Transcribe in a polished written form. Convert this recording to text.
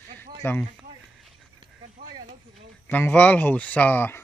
Tlangval hausa.